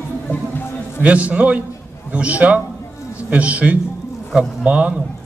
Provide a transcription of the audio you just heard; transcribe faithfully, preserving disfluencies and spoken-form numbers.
Весной душа спешит к обману.